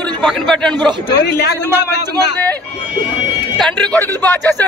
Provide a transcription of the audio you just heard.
పక్కన పెట్టండి bro. Cinema మంచిగా ఉంది. తండ్రి కొడుకులు బాగా చేశారు.